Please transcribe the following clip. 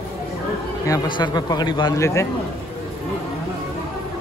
यहाँ पर सर पर पगड़ी बांध लेते हैं।